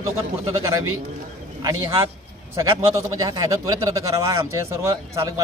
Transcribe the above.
लवकर पूर्तता करावी आणि हा सगळ्यात महत्त्वाचं म्हणजे हा कायदा त्वरित रद्द करावा. हा आमच्या सर्व चालक.